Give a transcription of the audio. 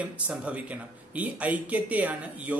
സംഭവിക്കണം. ഈ ഐക്യത്തെയാണ്.